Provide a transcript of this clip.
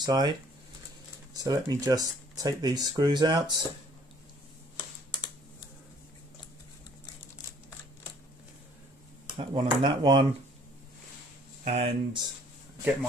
Side. So let me just take these screws out. That one and that one, and get my